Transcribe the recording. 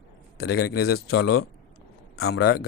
তাহলে এখানে কি লিখেছে? চলো আমরা।